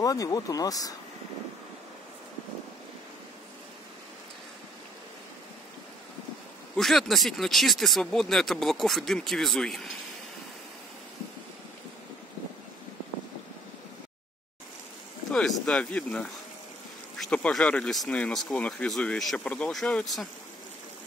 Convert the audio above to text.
Плане вот у нас уже относительно чистый, свободный от облаков и дымки Везувий. То есть, да, видно, что пожары лесные на склонах Везувия еще продолжаются.